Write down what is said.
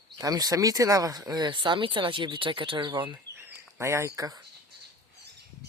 Tam już samica na ciebie czeka czerwony. Na jajkach.